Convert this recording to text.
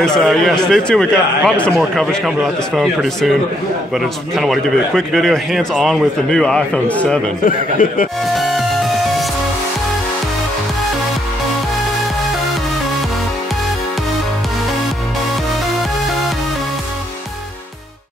So yeah, stay tuned. We got probably some more coverage coming about this phone pretty soon, but I just kind of want to give you a quick video hands-on with the new iPhone 7.